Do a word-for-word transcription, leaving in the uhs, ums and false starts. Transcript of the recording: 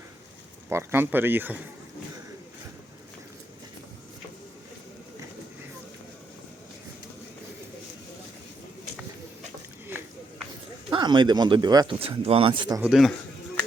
Паркан переїхав. А ми йдемо до бювету, це дванадцята година.